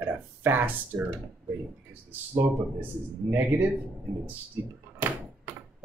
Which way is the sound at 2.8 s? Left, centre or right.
Right.